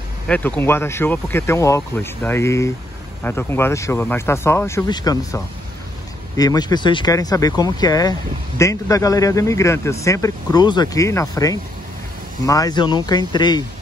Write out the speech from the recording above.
É, tô com guarda-chuva porque tem um óculos, daí aí tô com guarda-chuva, mas tá só chuviscando só. E muitas pessoas querem saber como que é dentro da Galeria do Imigrante. Eu sempre cruzo aqui na frente, mas eu nunca entrei.